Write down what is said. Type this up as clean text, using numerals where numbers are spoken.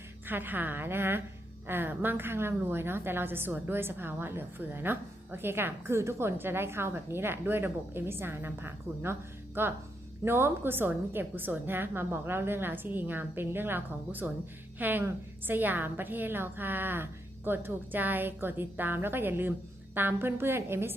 คาถานะคะ มั่งคั่งร่ำรวยเนาะแต่เราจะสวดด้วยสภาวะเหลือเฟือเนาะโอเคค่ะ คือทุกคนจะได้เข้าแบบนี้แหละด้วยระบบ MSR นำพาคุณเนาะก็โน้มกุศลเก็บกุศลนะมาบอกเล่าเรื่องราวที่ดีงามเป็นเรื่องราวของกุศล แห่งสยามประเทศเราค่ะ กดถูกใจกดติดตามแล้วก็อย่าลืมตามเพื่อนๆ MSR